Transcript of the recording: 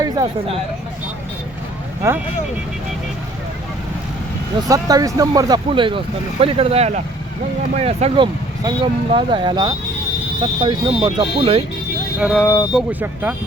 असेल ना? हा, 27 नंबरचा पूल आहे दोस्तांनो. पलीकडे जायला गंगामया संगमला जायला 27 नंबरचा पूल आहे. तर बघू शकता.